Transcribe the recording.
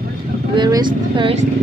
We rest first.